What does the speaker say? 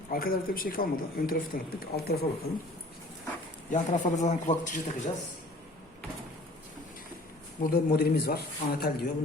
Arka tarafta bir şey kalmadı. Ön tarafı tanıttık. Alt tarafa bakalım. Yan taraflarda zaten kulak tıkıcı takacağız. Burada modelimiz var. Anatel diyor.